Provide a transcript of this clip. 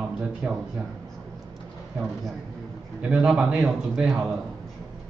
我们再跳一下，跳一下，有没有？他把内容准备好了。